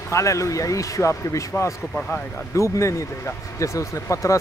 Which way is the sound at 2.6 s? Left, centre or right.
Left.